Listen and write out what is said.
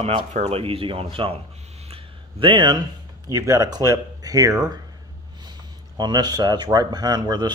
Come out fairly easy on its own. Then you've got a clip here on this side. It's right behind where this